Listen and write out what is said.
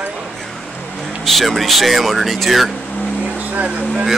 Yosemite Sam underneath here.